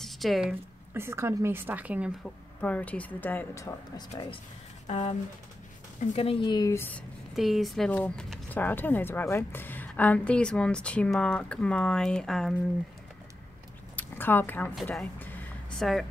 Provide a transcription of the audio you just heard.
To do. This is kind of me stacking and priorities for the day at the top, I suppose. I'm going to use these little, sorry, I'll turn those the right way. These ones to mark my carb count for the day. So